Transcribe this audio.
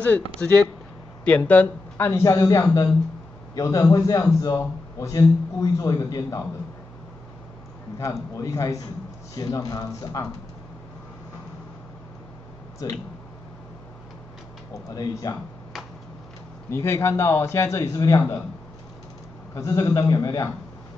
是直接点灯，按一下就亮灯。有的人会这样子哦，我先故意做一个颠倒的。你看，我一开始先让它是 on，这里我 play 一下，你可以看到哦，现在这里是不是亮的？可是这个灯有没有亮？